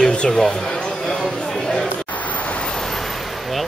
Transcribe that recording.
Are on. Well,